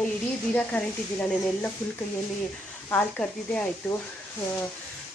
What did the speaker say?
ಇಡೀ ದಿನ ಕರೆಂಟ್ ಇದ್ದಿಲ್ಲ. ನೆನ್ನೆಲ್ಲ ಫುಲ್ ಕೈಯಲ್ಲಿ ಹಾಲು ಕರೆದಿದ್ದೇ ಆಯಿತು.